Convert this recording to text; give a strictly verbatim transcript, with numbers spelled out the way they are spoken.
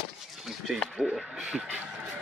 Sibuk.